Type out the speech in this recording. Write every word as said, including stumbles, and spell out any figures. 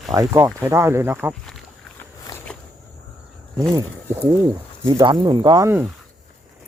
ไซส์ก็ใช้ได้เลยนะครับ นี่โอ้โหมีดันเหมือนกัน